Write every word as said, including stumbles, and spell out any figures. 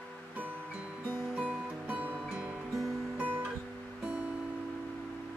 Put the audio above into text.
(no speech)